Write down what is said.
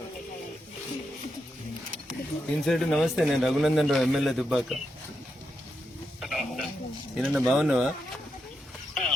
Inside నమస్తే, నేను Raghunandan Rao, MLA Dubbaka. ఏనన్నా బాగున్నావా?